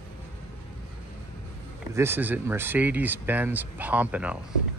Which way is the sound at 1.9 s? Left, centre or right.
Centre.